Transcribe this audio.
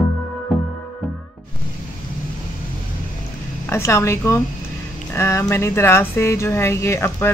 अस्सलाम वालेकुम। मैंने दराज से जो है ये अपर।